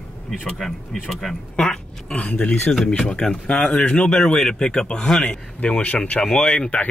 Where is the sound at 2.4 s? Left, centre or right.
Left.